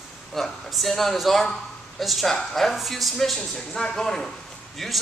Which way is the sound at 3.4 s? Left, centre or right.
Centre.